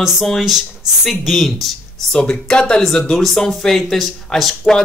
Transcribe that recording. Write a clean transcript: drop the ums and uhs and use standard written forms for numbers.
Afirmações seguintes sobre catalisadores são feitas as quatro.